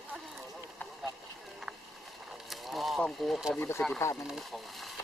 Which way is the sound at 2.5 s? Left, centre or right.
Centre.